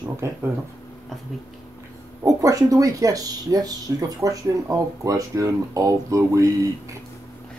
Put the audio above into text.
Okay, fair enough. Of the week. Oh, question of the week. Yes, yes. He's got a question of the week.